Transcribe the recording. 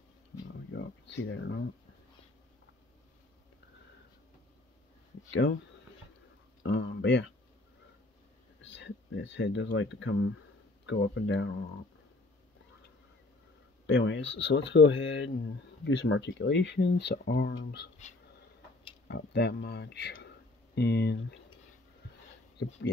I don't know if y'all can see that or not. There you go. But yeah, this head does like to go up and down a lot. But anyways, so let's go ahead and do some articulation. So arms, out that much, and yeah.